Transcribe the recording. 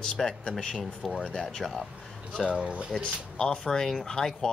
Spec the machine for that job. So it's offering high quality.